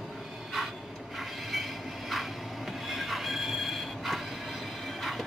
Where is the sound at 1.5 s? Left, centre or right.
Centre.